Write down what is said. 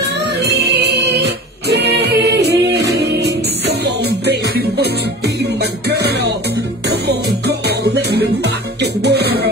Come on, baby, won't you be my girl? Come on, girl, let me rock your world.